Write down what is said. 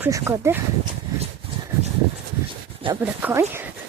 Przeszkody. Dobry koń.